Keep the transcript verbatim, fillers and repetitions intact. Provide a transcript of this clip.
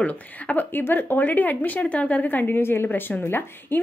ഉള്ളൂ. അപ്പോൾ ഇവർ ഓൾറെഡി അഡ്മിഷൻ എടുത്ത ആൾക്കാർക്ക് കണ്ടിന്യൂ ചെയ്യൽ പ്രശ്നമൊന്നുമില്ല. ഇനി.